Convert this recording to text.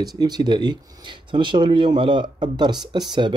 ابتدائي. سنشتغل اليوم على الدرس السابع.